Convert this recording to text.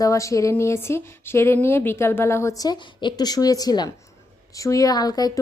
দাওয়া সেরে নিয়েছি। সেরে নিয়ে বিকালবেলা হচ্ছে একটু শুয়েছিলাম, শুয়ে হালকা একটু।